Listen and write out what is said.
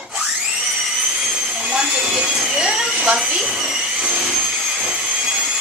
And once it gets good and fluffy,